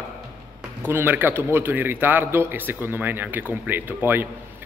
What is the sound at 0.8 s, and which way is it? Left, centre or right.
A man's voice, right.